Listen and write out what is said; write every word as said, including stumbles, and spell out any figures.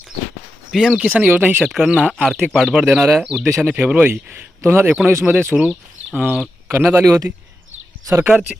P M किसान योजना ही शेतकऱ्यांना आर्थिक पाठबळ देणाऱ्या उद्देशाने फेब्रुवारी दोन हजार एकोणावीसमध्ये सुरू अ, करण्यात आली होती. सरकारची.